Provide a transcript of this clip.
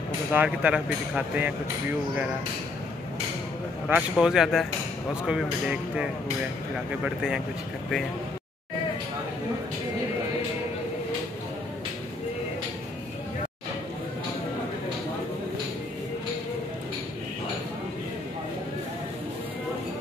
और बाज़ार की तरफ भी दिखाते हैं कुछ व्यू वगैरह। रश बहुत ज़्यादा है, उसको भी देखते हुए फिर आगे बढ़ते हैं, कुछ करते हैं।